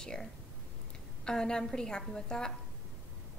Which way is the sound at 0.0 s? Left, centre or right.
Centre.